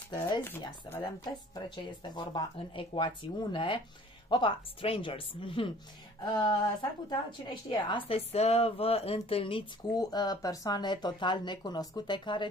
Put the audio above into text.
Astăzi. Ia să vedem despre ce este vorba în ecuațiune. Opa, strangers. S-ar putea, cine știe, astăzi să vă întâlniți cu persoane total necunoscute care